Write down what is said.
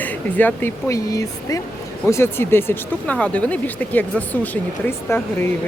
Взяти і поїсти. Ось оці 10 штук, нагадую, вони більш такі, як засушені, 300 гривень.